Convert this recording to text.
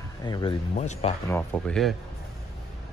Ain't really much popping off over here.